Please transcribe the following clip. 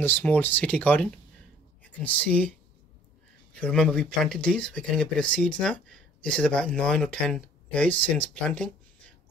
The small city garden, you can see, if you remember, we planted these. We're getting a bit of seeds now. This is about 9 or 10 days since planting.